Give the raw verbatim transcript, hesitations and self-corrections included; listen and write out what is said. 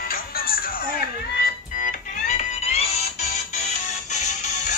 Gangnam Style.